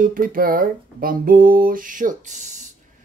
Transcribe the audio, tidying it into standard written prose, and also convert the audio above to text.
To prepare bamboo shoots.